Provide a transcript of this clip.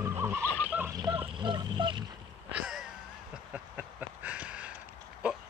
Oh.